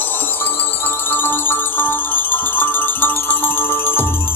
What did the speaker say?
(no speech)